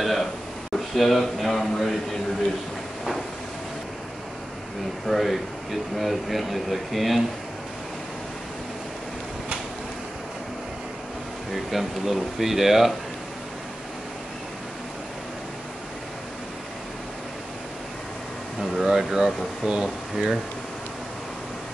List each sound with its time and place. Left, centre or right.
0.0 s a sound: centre
5.0 s speech: centre
11.5 s speech: centre
18.6 s speech: centre